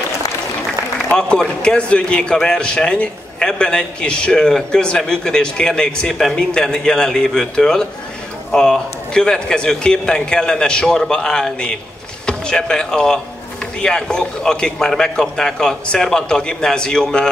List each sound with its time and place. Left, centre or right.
1.6 s a man's voice: left